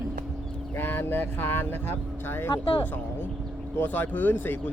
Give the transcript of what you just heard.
งานคานนะครับใช้6คูณ2ตัวซอยพื้น4คูณ